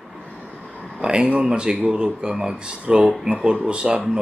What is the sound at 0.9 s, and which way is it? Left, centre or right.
Speech, right.